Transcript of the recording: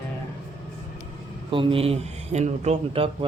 ભૂમિ એનું ટોમ ટક.